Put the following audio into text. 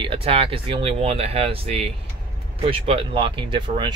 Attack is the only one that has the push button locking differential.